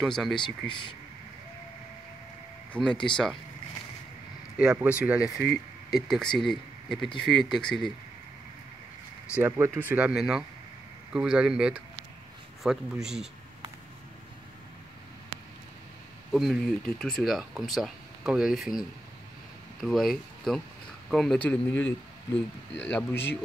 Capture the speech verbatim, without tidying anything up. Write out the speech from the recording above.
Zambezicus. Vous mettez ça. Et après cela, les feuilles étexellées, les petites feuilles étexellées. C'est après tout cela maintenant que vous allez mettre votre bougie au milieu de tout cela, comme ça, quand vous avez fini. Vous voyez? Donc, quand vous mettez le milieu de le, la bougie.